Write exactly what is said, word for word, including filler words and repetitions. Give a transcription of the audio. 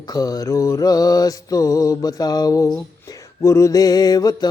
ખરો રસ્તો બતાવો ગુરુદેવ.